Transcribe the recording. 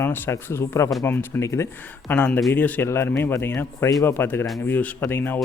Stocks சூப்பராக performance பண்ணிக்குது. ஆனால் அந்த வீடியோஸ் எல்லாருமே பார்த்தீங்கன்னா குறைவாக பார்த்துக்கிறாங்க. வியூஸ் பார்த்தீங்கன்னா.